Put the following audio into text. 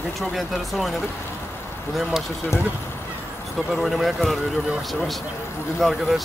Bugün çok enteresan oynadık. Bunu en başta söyledim. Stoper oynamaya karar veriyorum yavaş yavaş. Bugün de arkadaşlar.